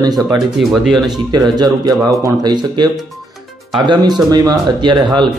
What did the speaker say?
સપાટીથી વધી અને 70,000 રૂપિયા ભાવ પણ થઈ શકે આગામી સમયમાં. અત્યારે હાલ.